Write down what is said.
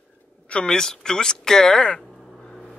Chumi is too scared.